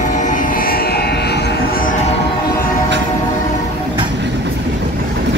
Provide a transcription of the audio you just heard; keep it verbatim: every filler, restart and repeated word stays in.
(no speech)